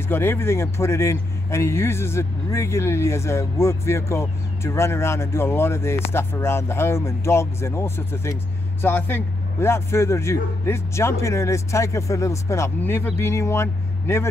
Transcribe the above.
He's got everything and put it in, and he uses it regularly as a work vehicle to run around and do a lot of their stuff around the home and dogs and all sorts of things. So I think without further ado, let's jump in and let's take her for a little spin. I've never been in one, never.